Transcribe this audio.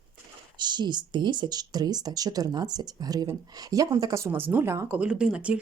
6314 гривень. Як вам така сума з нуля, коли людина тільки